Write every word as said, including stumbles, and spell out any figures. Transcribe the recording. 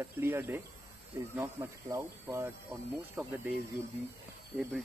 A clear day, there is not much cloud, but on most of the days you'll be able.